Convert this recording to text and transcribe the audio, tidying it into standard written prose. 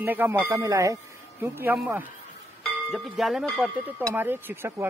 का मौका मिला है, क्योंकि हम जब विद्यालय में पढ़ते थे तो हमारे एक शिक्षक हुआ।